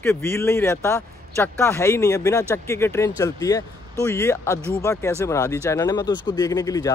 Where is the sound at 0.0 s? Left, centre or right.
Centre.